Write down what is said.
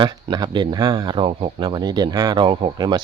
นะครับเด่น 5 รอง 6 นะวันนี้เด่น 5 รอง 6มา